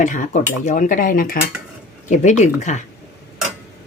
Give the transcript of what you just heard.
ปัญหากรดไหลย้อนก็ได้นะคะ เก็บไว้ดื่มค่ะ